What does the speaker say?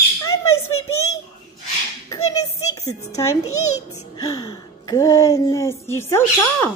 Hi, my sweet pea. Goodness sakes, it's time to eat. Goodness, you're so tall.